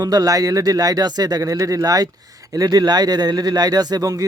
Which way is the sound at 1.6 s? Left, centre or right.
Right.